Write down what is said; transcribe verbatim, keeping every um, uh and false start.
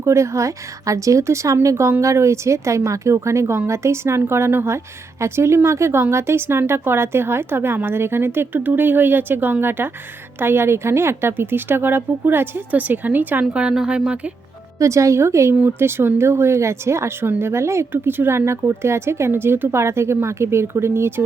করে হয়। আর যেহেতু সামনে গঙ্গা রয়েছে, তাই মাকে ওখানে গঙ্গাতেই স্নান করানো হয়। অ্যাকচুয়ালি মাকে গঙ্গাতেই স্নানটা করাতে হয়, তবে আমাদের এখানে তো একটু দূরেই হয়ে যাচ্ছে গঙ্গাটা, তাই আর এখানে একটা প্রতিষ্ঠা করা পুকুর আছে, তো সেখানেই চান করানো হয় মাকে। তো যাই হোক, এই মুহূর্তে সন্ধেও হয়ে গেছে, আর সন্ধেবেলা একটু কিছু রান্না করতে আছে, কেন যেহেতু পাড়া থেকে মাকে বের করে নিয়ে চলে।